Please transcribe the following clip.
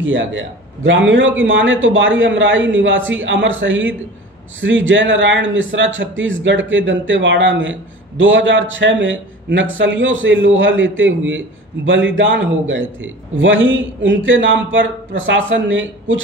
किया गया। ग्रामीणों की माने तो बारी अमराई निवासी अमर शहीद श्री जयनारायण मिश्रा छत्तीसगढ़ के दंतेवाड़ा में 2006 में नक्सलियों से लोहा लेते हुए बलिदान हो गए थे। वहीं उनके नाम पर प्रशासन ने कुछ